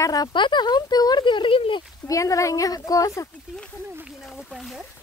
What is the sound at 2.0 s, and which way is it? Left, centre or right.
Speech, left.